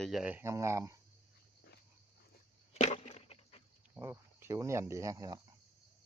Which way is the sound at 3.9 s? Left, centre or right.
Centre.